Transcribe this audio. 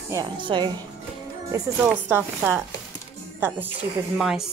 Yeah, so this is all stuff that the stupid mice